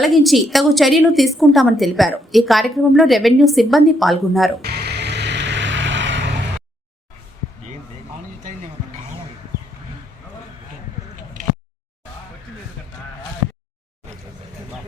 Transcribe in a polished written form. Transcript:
తొలగించి తగు చర్యలు తీసుకుంటామని తెలిపారు. ఈ కార్యక్రమంలో రెవెన్యూ సిబ్బంది పాల్గొన్నారు.